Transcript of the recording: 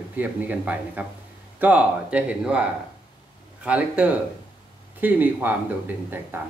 เทียบนี้กันไปนะครับ ก็จะเห็นว่า character ที่มีความโดดเด่นแตกต่าง